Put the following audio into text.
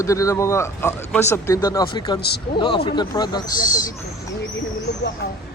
Diri na mga kuan sa tinda na Africans, no, African products. Diri lugwa ka.